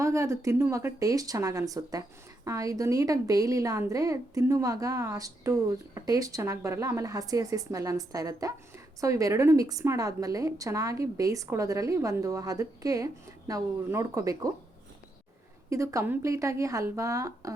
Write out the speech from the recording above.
ಆವಾಗ ಅದು ತಿನ್ನುವಾಗ ಟೇಸ್ಟ್ ಚೆನ್ನಾಗಿ ಅನಿಸುತ್ತೆ. ಇದು ನೀಟಾಗಿ ಬೇಯಲಿಲ್ಲ ಅಂದರೆ ತಿನ್ನುವಾಗ ಅಷ್ಟು ಟೇಸ್ಟ್ ಚೆನ್ನಾಗಿ ಬರಲ್ಲ, ಆಮೇಲೆ ಹಸಿ ಹಸಿ ಸ್ಮೆಲ್ ಅನ್ನಿಸ್ತಾ ಇರುತ್ತೆ. ಸೊ ಇವೆರಡನ್ನೂ ಮಿಕ್ಸ್ ಮಾಡಾದಮೇಲೆ ಚೆನ್ನಾಗಿ ಬೇಯಿಸ್ಕೊಳ್ಳೋದ್ರಲ್ಲಿ ಒಂದು ಹದಕ್ಕೆ ನಾವು ನೋಡ್ಕೋಬೇಕು. ಇದು ಕಂಪ್ಲೀಟಾಗಿ ಹಲ್ವಾ.